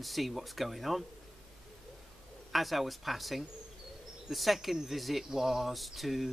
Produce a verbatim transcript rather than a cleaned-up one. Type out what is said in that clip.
See what's going on as I was passing. The second visit was to